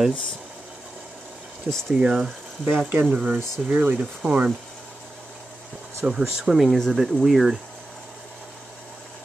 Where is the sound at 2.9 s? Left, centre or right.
Right.